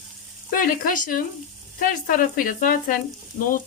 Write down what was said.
Böyle kaşığın ters tarafıyla zaten nohut.